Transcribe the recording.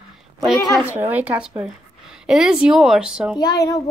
Wait, Casper, wait, Casper. It is yours, so. Yeah, I know.